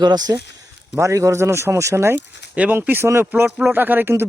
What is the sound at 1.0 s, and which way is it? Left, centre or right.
Speech, right.